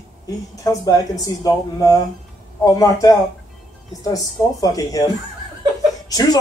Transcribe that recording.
He comes back and sees Dalton all knocked out. He starts skull fucking him. Choose.